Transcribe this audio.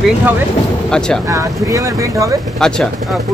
Bent হবে। আচ্ছা। 3M এর বেন্ট হবে। আচ্ছা।